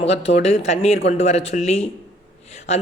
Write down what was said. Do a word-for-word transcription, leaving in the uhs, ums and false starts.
முகத்தோடு தண்ணீர் கொண்டு வர சொல்லி.